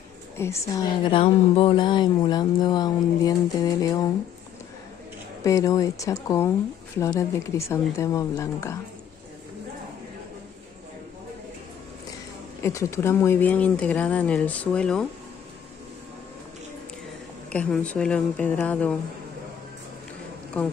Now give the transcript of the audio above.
Esa gran bola emulando a un diente de león, pero hecha con flores de crisantemo blancas. Estructura muy bien integrada en el suelo, que es un suelo empedrado con